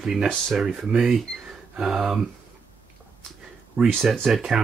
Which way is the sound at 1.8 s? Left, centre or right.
Centre.